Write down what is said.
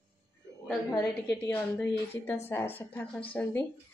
ତ ଘରେ ଟିକେ ଟିକେ ଅନ୍ଧ ହେଇଯାଇଛି, ତ ସାର୍ ସଫା କରୁଛନ୍ତି।